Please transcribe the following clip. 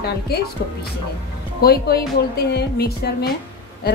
डाल के इसको पीसे हैं। कोई कोई बोलते हैं मिक्सर में।